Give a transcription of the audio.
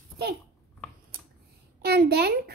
Okay. And then